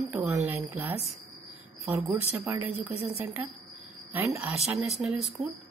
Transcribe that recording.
To online class for Good Shepherd Education Center and Asha National School.